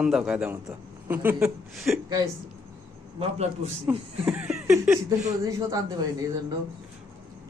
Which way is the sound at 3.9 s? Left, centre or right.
Centre.